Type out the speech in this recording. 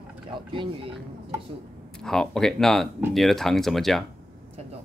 搅均匀，结束。好，OK，那你的糖怎么加？称重。